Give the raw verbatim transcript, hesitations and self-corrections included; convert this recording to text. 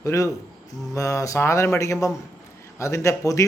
ഒരു സാധനം മേടിക്കുമ്പം അതിന്റെ പൊതി.